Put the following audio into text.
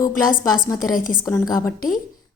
2 glass basmati rice తీసుకున్నాను కాబట్టి.